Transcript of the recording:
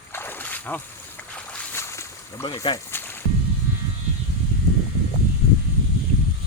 เอา เดี๋ยวเบิ่งใกล้ๆ